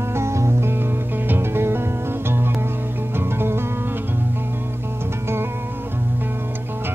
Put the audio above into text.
(no speech)